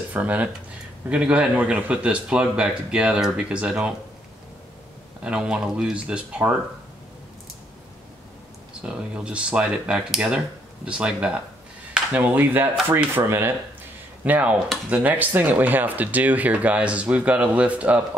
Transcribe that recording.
For a minute. We're going to go ahead and we're going to put this plug back together because I don't want to lose this part. So you'll just slide it back together, just like that. Now we'll leave that free for a minute. Now, the next thing that we have to do here, guys, is we've got to lift up